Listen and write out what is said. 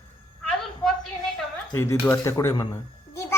अजून पोचली नाही का मग? हे दिदू आत्या कुठे म्हणा.